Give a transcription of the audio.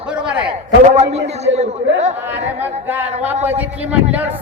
बरोबर आहे. तेव्हा मी नेसलेलं होतं रे. अरे मग गाढवा बघितली म्हटल्यावर.